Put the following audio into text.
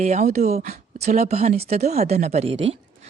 ಯಾವುದು ಸುಲಭ ಅನಿಸ್ತದೋ ಅದನ್ನು ಬರೆಯಿರಿ.